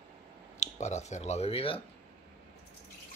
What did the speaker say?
Para hacer la bebida.